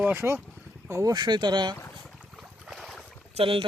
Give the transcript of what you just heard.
ভালোবাসো, অবশ্যই তারা চ্যানেলটা।